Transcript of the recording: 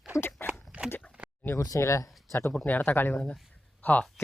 தண்ணி குடிச்சிங்களே, சட்டு புட்டுன்னு இடத்த காலி பண்ணுங்க. ஹா.